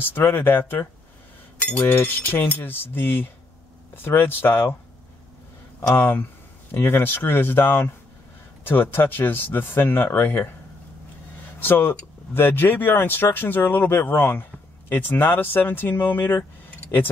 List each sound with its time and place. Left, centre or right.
0.0 s speech: left
5.9 s speech: left
11.6 s speech: left